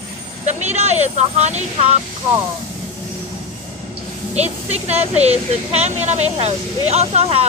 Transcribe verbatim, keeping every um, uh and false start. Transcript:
The middle is a honeycomb core. Its thickness is ten millimeters. We also have